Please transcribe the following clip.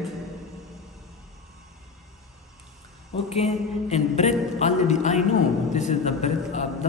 Okay, and breadth already I know this is the breadth of the